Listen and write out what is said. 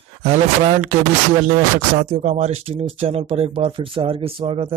Hello friend, KBCL निवेशक साथियों का हमारे ST news channel पर एक बार फिर से हार्दिक स्वागत है।